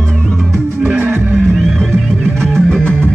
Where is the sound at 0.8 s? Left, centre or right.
Right.